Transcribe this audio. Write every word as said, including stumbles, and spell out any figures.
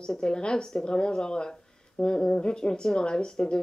C'était le rêve, c'était vraiment genre euh, mon, mon but ultime dans la vie, c'était de